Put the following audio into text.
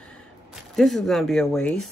This is going to be a waste.